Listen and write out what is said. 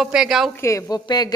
Vou pegar o quê? Vou pegar.